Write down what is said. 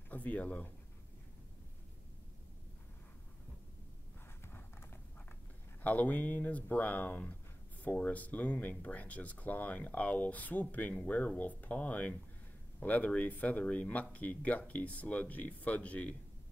Of yellow. Halloween is brown, forest looming, branches clawing, owl swooping, werewolf pawing, leathery, feathery, mucky, gucky, sludgy, fudgy.